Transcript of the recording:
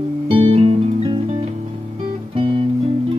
(no speech)